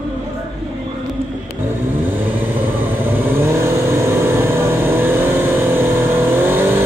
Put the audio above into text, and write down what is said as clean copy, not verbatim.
(no speech)